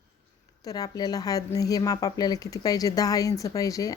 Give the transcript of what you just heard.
तर आपल्याला हे माप आपल्याला किती पाहिजे, 10 इंच पाहिजे.